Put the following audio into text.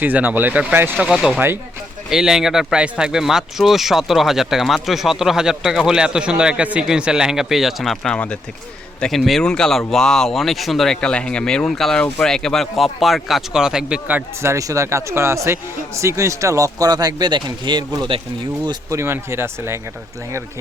Reasonable. এটার প্রাইসটা কত ভাই? এই লেহেঙ্গাটার প্রাইস থাকবে মাত্র 17,000 টাকা। মাত্র 17,000 টাকা হলে এত সুন্দর একটা সিকোয়েন্সের লেহেঙ্গা পেয়ে যাচ্ছেন আপনারা আমাদের থেকে। দেখেন maroon colour, wow, অনেক সুন্দর একটা লেহেঙ্গা। মেরুন কালারের উপর একেবারে কপার কাজ করা থাকবে, কাট জারি সুতার কাজ করা আছে, সিকোয়েন্সটা লক করা থাকবে। দেখেন ঘেরগুলো দেখেন, হিউজ পরিমাণ ঘের আছে লেহেঙ্গাটার। লেহেঙ্গার ঘের।